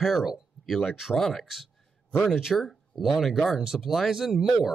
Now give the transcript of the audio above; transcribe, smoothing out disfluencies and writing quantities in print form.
Apparel, electronics, furniture, lawn and garden supplies, and more.